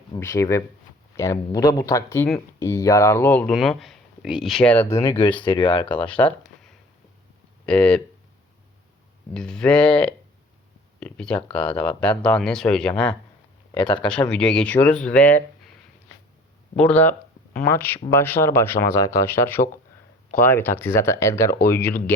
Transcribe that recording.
Bir şey ve yani bu da bu taktiğin yararlı olduğunu, işe yaradığını gösteriyor arkadaşlar. Ve bir dakika da ben daha ne söyleyeceğim ha? Evet arkadaşlar, videoya geçiyoruz ve burada maç başlar başlamaz arkadaşlar çok kolay bir taktik. Zaten Edgar oyunculuk.